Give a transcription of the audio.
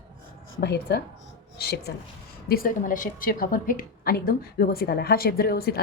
बाहेरचा शेप झाला. दिसतोय तुम्हाला शेप? शेप हा परफेक्ट आणि एकदम व्यवस्थित आला. हा शेप जर व्यवस्थित.